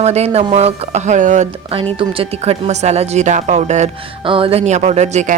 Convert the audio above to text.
मध्ये नमक, हळद आणि तुमचे तिखट मसाला, जिरा पावडर, धनिया पावडर जे काय.